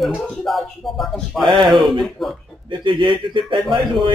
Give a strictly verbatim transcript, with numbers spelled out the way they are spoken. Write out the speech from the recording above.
Velocidade. Não tá conseguindo. É, Rubens. Desse jeito você perde mais um, hein?